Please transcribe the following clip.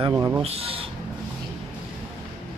Mga boss.